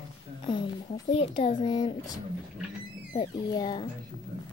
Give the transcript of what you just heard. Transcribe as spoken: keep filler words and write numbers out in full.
Um, hopefully it doesn't. But yeah.